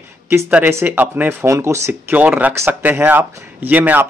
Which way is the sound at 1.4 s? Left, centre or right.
Right.